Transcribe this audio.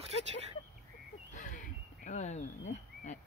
うんね。はい。